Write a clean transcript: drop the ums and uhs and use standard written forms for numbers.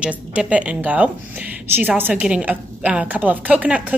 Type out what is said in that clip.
Just dip it and go. She's also getting a couple of coconut cookies.